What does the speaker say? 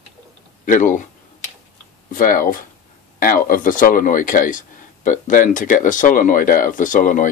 little valve out of the solenoid case. But then to get the solenoid out of the solenoid